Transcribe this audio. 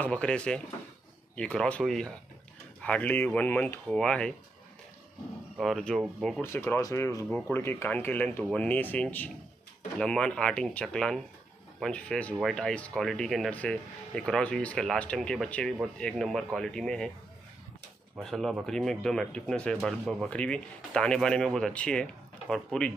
बकरे से ये क्रॉस हुई, हार्डली 1 मंथ हुआ है। और जो बोकुड़ से क्रॉस हुई उस बोकुड़ के कान के length 19 inch, लम्बान 8 inch, चकलान, punch face, white eyes quality के नर से ये क्रॉस हुई। इसके लास्ट टाइम के बच्चे भी बहुत एक नंबर क्वालिटी में हैं। माशाल्लाह बकरी में एकदम एक्टिवनेस है। बकरी भी ताने बाने में बहुत अच्छी है और पूरी।